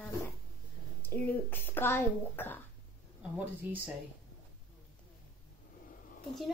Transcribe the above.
Luke Skywalker. And what did he say? Did you